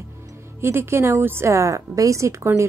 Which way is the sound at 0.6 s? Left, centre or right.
Right.